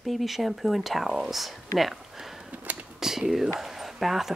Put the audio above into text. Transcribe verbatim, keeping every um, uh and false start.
Baby shampoo and towels. Now, to bath.